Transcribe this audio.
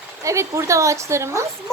Evet, burada ağaçlarımız.